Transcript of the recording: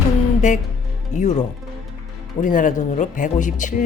1100유로, 우리나라 돈으로 157